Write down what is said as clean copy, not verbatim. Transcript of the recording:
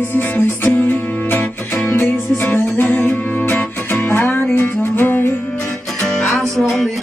This is my story, this is my life. Honey, don't worry, I'm slowly.